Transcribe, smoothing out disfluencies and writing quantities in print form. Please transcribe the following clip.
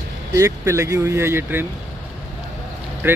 1 पे लगी हुई है ये ट्रेन।